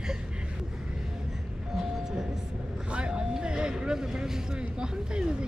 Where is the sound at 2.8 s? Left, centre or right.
Right.